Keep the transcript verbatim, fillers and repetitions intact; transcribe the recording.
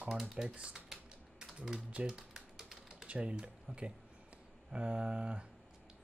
Context widget child. Okay.